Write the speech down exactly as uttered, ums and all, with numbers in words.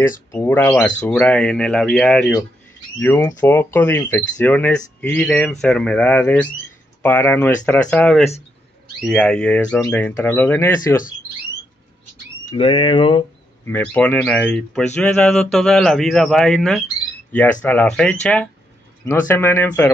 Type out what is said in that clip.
Es pura basura en el aviario y un foco de infecciones y de enfermedades para nuestras aves. Y ahí es donde entra lo de necios. Luego me ponen ahí, pues yo he dado toda la vida vaina y hasta la fecha no se me han enfermado.